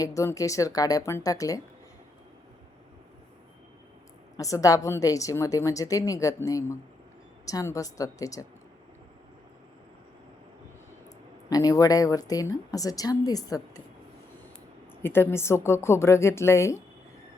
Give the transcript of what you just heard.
एक दोन केशर काड्या पण टाकल्या. असं दाबून द्यायचे मध्ये, म्हणजे ते निघत नाही, मग छान बसतात त्याच्यात. आणि वड्यावरती ना असं छान दिसतात ते. इथं मी सुकं खोबरं घेतलं आहे.